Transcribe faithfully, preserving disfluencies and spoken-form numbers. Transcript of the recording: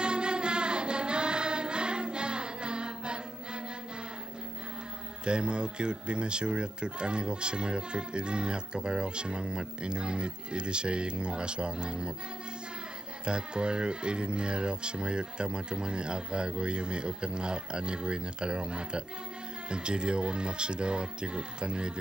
Таима укиут пингасуулертут анигорсималертут илинниартоқалаорсимангмат инунгнит илисаингорасуарнермут тааккуалу илинниалоорсимают таматумани арраагуиуми упенгаақ анигуинеқалуармата антилиоруннарсилооратсигут.